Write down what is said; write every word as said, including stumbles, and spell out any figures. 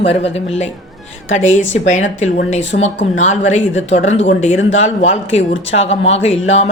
வருவதும் இல்லை. கடைசி பயணத்தில் உன்னை சுமக்கும் நாள் வரை இது தொடர்ந்து கொண்டு இருந்தால் வாழ்க்கை உற்சாகமாக இல்லாமல்.